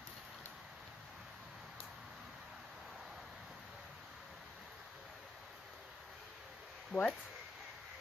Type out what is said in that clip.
What?